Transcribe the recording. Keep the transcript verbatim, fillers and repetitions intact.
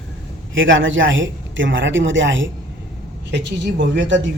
हे गाणं जे आहे ते मराठीमध्ये आहे. ह्याची जी भव्यता दिव्य.